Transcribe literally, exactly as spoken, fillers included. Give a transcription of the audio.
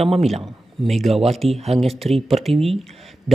Mamilang, Megawati Hangestri Pertiwi.